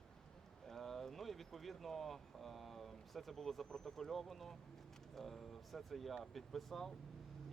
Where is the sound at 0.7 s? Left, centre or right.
Centre.